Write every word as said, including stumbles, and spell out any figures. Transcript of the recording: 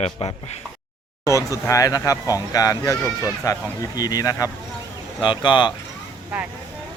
ออไปไป โซนสุดท้ายนะครับของการเที่ยวชมสวนสัตว์ของ อี พี นี้นะครับ แล้วก็ ไป